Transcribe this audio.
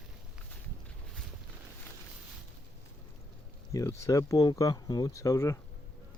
І оце полка, оця вже.